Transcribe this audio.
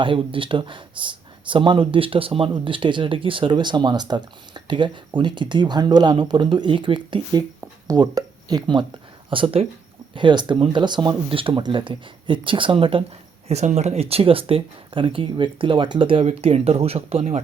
आहे उद्दिष्ट. समान उद्दिष्ट. समान उद्दिष्ट याच्यासाठी की सर्व समान असतात. ठीक आहे. कोणी कितीही भांडवल आणो, परंतु एक व्यक्ती एक वोट, एक मत असं ते हे असते, म्हणून त्याला समान उद्दिष्ट म्हटले जाते. ऐच्छिक संघटन. हे संघटन ऐच्छिक असते, कारण की व्यक्तीला वाटलं तेव्हा व्यक्ती एंटर होऊ शकतो आणि.